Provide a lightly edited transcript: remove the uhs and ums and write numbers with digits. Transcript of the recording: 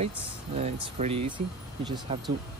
It's pretty easy. You just have to